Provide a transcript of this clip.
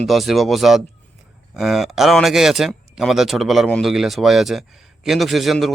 শিবপ্রসাদ, আরও অনেকেই আছে আমাদের ছোটোবেলার বন্ধুগুলো সবাই আছে। কিন্তু শীর্ষেন্দুর।